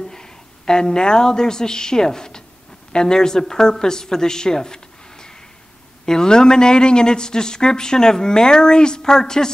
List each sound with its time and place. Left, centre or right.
0.0 s a woman's voice: centre